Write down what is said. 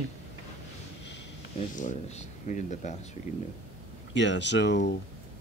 It is what it is. We did the best we can do. Yeah, so.